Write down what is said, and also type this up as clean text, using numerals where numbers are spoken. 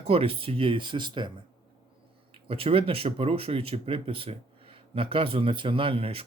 Користь цієї системи. Очевидно, що, порушуючи приписи наказу Національної